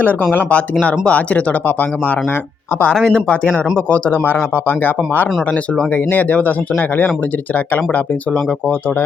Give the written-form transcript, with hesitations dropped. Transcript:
இருக்கவங்கெல்லாம் பார்த்தீங்கன்னா ரொம்ப ஆச்சரியத்தோட பார்ப்பாங்க மாறனை. அப்போ அரவிந்தும் பார்த்தீங்கன்னா ரொம்ப கோவத்தோட மாறனை பார்ப்பாங்க. அப்போ மாறன் உடனே சொல்லுவாங்க, என்னையா தேவதாசன் சொன்னா கல்யாணம் முடிஞ்சிருச்சுடா கிளம்புடா அப்படின்னு சொல்லுவாங்க கோவத்தோட.